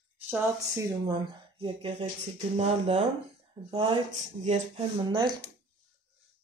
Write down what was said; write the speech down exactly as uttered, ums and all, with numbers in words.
Շատ սիրում եմ եկեղեցի գնալը, բայց երբեմն էլ